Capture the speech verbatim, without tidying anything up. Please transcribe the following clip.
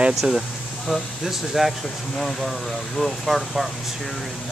Add to the Well, this is actually from one of our uh, rural fire departments here in.